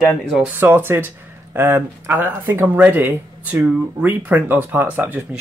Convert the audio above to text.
Dent is all sorted. I think I'm ready to reprint those parts that I've just been